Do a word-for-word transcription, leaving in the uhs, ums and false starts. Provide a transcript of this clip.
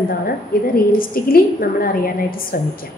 എന്താണ്, ഇത് റിയലിസ്റ്റിക്കലി നമ്മൾ അറിയാനായിട്ട് ശ്രമിക്കാം.